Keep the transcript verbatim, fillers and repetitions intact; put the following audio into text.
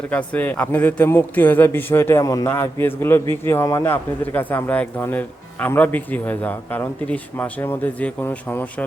কাছে আপনাদের তে মুক্তি হয়ে যায় বিষয়টা এমন না। আইপিএসগুলো বিক্রি হওয়া মানে আপনাদের কাছে আমরা এক ধরনের আমরা বিক্রি হয়ে যাওয়া, কারণ তিরিশ মাসের মধ্যে যে কোনো সমস্যা।